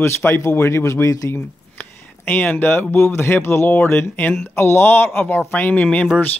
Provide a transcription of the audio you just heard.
Was faithful when he was with him. And with the help of the Lord, and a lot of our family members.